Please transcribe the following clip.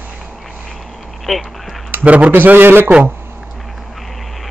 Sí. ¿Pero por qué se oye el eco?